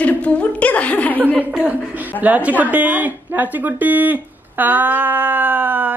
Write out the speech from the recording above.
പൂട്ടിയതാണ് അതിനെട്ടോ. ലാച്ചിക്കുട്ടി, ലാച്ചിക്കുട്ടി, ആ.